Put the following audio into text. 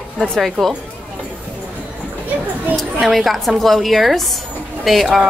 That's very cool. Then we've got some glow ears. They are